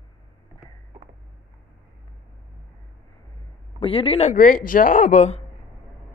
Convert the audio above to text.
But you're doing a great job.